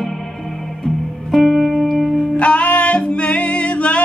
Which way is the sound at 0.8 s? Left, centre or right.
Centre.